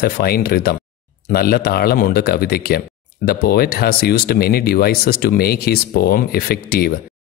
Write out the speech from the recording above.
A fine rhythm. നല്ല താളമുണ്ട് കവിതയ്ക്ക്. The poet has used many devices to make his poem effective.